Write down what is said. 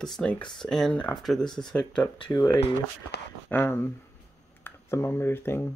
The snakes in after this is hooked up to a thermometer thing.